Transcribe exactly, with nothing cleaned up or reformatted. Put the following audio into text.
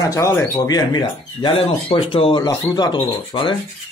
Bueno, chavales, pues bien, mira, ya le hemos puesto la fruta a todos, ¿vale?